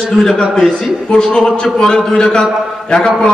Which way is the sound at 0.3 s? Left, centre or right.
Centre.